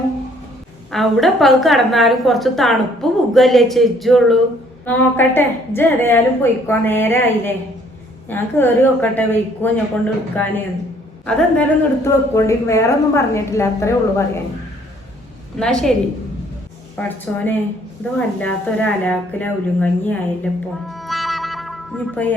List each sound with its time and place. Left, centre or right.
0.9 s a woman's voice: centre
15.5 s a woman's voice: centre
17.0 s a woman's voice: centre